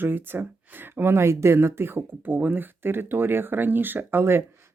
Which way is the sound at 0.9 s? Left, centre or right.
Right.